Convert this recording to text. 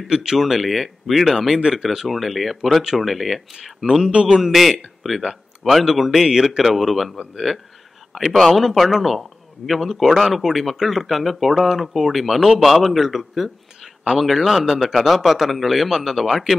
வீட்டு சூழ்நிலையை, வீடு அமைந்திருக்கிற சூழ்நிலையை, புறச்சூழ்நிலையை நொந்து கொண்டே, புரியுதா, வாழ்ந்து கொண்டே இருக்கிற ஒருவன் வந்து இப்போ அவனும் பண்ணணும். இங்க வந்து கோடானு கோடி மக்கள் இருக்காங்க, கோடானு கோடி மனோபாவங்கள் இருக்கு. அவங்கெல்லாம் அந்தந்த கதாபாத்திரங்களையும் அந்தந்த வாழ்க்கை.